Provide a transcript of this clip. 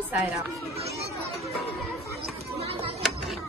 Sairam.